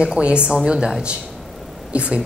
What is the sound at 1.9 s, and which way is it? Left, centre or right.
Speech, right.